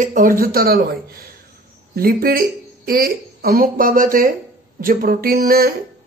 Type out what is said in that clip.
અર્ધ તરલ હોય. લિપિડ એ અમુક બાબતે જે પ્રોટીનને